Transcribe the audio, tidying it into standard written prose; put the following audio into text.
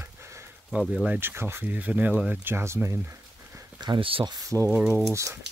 Well, the alleged coffee, vanilla, jasmine, kind of soft florals.